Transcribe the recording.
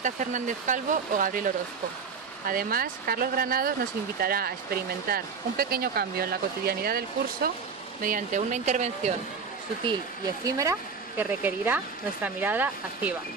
Fernández Calvo o Gabriel Orozco. Además, Carlos Granados nos invitará a experimentar un pequeño cambio en la cotidianidad del curso mediante una intervención sutil y efímera que requerirá nuestra mirada activa.